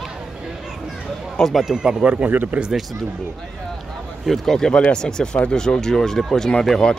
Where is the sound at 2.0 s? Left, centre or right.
Right.